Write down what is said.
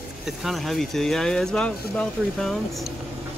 It's kind of heavy too. Yeah, it's about 3 pounds.